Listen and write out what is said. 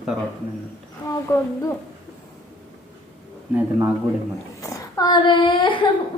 తర్వాత నేను తింటా. నాకొద్దు. నేనైతే నాకు కూడా ఏమద్దు. అరే.